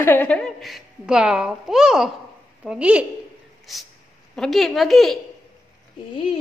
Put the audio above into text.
Gwapo. Pogi. Pogi, pogi.